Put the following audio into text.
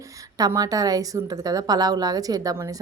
టమాటా rice ఉంటుంది కదా, పలావ్ లాగా చేద్దామనేసి.